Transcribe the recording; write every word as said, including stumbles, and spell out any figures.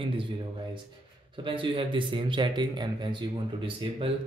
In this video guys. So friends, you have the same setting and friends you want to disable.